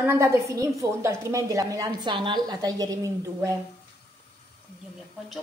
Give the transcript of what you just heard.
Non andate fino in fondo, altrimenti la melanzana la taglieremo in due. Quindi io mi appoggio.